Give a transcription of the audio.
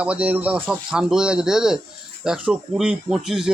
আবার এগুলো দেখো সব থান ঢুকে গেছে, ঠিক আছে? 120, 25।